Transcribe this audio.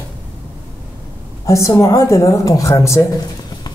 هسه معادلة رقم 5.